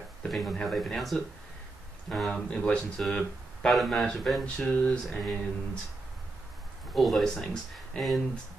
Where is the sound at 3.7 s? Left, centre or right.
Centre.